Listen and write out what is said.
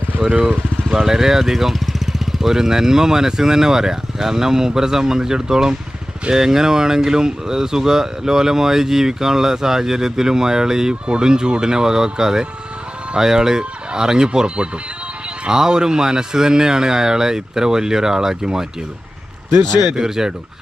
ഒരു വളരെയധികം ഒരു നന്മ മനസ്സ് തന്നെ പറയാം. കാരണം മൂപ്പരെ സംബന്ധിച്ചിടത്തോളം എങ്ങനെ വേണമെങ്കിലും സുഖലോലമായി ജീവിക്കാനുള്ള സാഹചര്യത്തിലും അയാൾ ഈ കൊടും ചൂടിനെ വകവെക്കാതെ അയാൾ ഇറങ്ങി പുറപ്പെട്ടു. ആ ഒരു മനസ്സ് തന്നെയാണ് അയാളെ ഇത്ര വലിയൊരാളാക്കി മാറ്റിയത്. തീർച്ചയായിട്ടും. തീർച്ചയായിട്ടും.